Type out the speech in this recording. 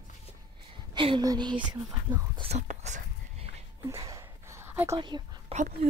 And then he's gonna find all the softballs. And I got here probably.